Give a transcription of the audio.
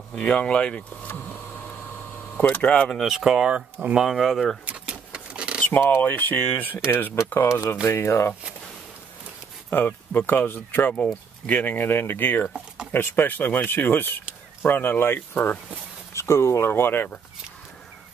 The young lady quit driving this car, among other small issues, is because of trouble getting it into gear, especially when she was running late for school or whatever.